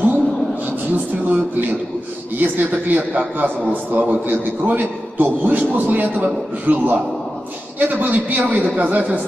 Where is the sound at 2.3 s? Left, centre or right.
Right.